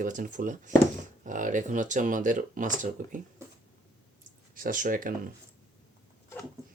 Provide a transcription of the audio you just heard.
পাচ্ছেন ফুলা। আর এখন হচ্ছে আমাদের মাস্টার কপি 751।